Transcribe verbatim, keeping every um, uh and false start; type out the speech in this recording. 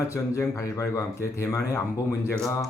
전쟁 발발과 함께 대만의 안보 문제가.